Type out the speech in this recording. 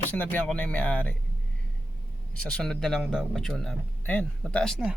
Sinabihan ko na yung may-ari. Sa sunod na lang daw pa-tune up. Ayan, mataas na.